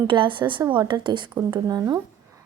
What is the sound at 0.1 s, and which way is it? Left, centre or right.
A woman's voice, centre.